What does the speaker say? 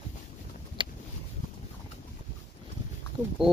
Good boy.